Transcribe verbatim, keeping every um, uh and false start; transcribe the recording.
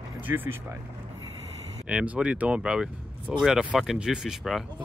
A jewfish bait. Ems, what are you doing, bro? We thought we had a fucking jewfish, bro.